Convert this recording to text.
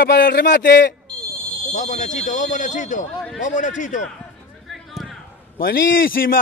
Para el remate. Vamos, Nachito, vamos, Nachito. Vamos, Nachito. Buenísima.